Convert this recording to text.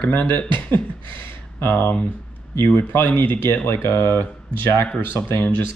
Recommend it. You would probably need to get like a jack or something and just